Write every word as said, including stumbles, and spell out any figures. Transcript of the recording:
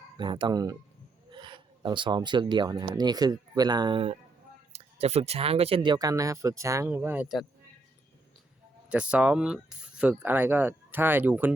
นะต้อง ต้องซ้อมเชือกเดียวนะฮะนี่คือเวลา จะฝึกช้างก็เช่นเดียวกันนะครับ ฝึกช้างหรือว่าจะจะซ้อมฝึกอะไรก็ถ้าอยู่คน